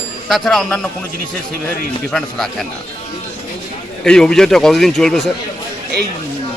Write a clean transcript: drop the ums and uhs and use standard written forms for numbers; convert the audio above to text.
তাছাড়া অন্যান্য কোনো জিনিসের সেভাবে ডিফারেন্স রাখে না। এই অভিযানটা কতদিন চলবে স্যার? এই।